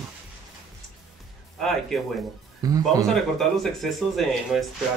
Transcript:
Ay, qué bueno. Vamos a recortar los excesos de nuestra